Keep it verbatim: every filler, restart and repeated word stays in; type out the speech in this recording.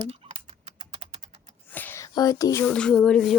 Gayet iyi çalışıyor böyle video.